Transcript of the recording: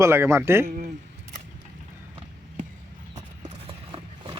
লাগে মাটি।